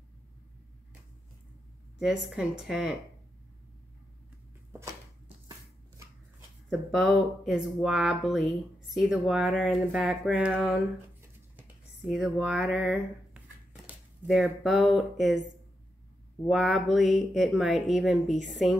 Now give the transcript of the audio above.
Discontent. The boat is wobbly. See the water in the background? See the water? Their boat is wobbly. It might even be sinking.